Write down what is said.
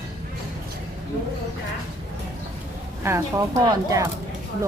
ค่ะขอพรจากหล